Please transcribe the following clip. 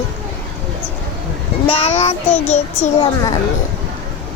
বেড়াতে গেছিলাম আমি।